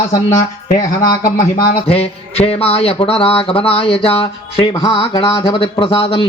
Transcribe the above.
సన్న తే హనాకం మహిమానథే క్షేమాయ పునరాగమనాయ చ శ్రీ మహాగణాధిపతి ప్రసాదం.